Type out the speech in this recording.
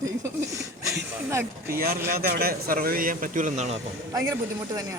PR ഇല്ലാതെ അവിടെ survive ചെയ്യാൻ പറ്റൂലെന്നാണോ അപ്പം? ഭയങ്കര ബുദ്ധിമുട്ട് തന്നെയാണ്.